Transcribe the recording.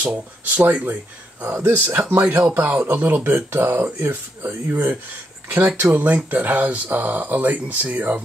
Slightly. This might help out a little bit if you connect to a link that has a latency of